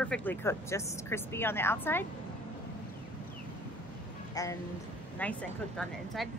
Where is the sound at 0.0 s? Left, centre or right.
Centre.